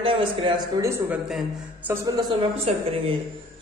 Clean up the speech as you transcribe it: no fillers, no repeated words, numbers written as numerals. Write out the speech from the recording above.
इसके आज की वीडियो शुरू करते हैं। सबसे पहले दोस्तों हम यहाँ पर स्वाइप करेंगे।